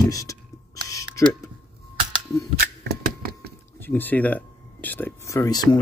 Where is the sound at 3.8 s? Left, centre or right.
Centre.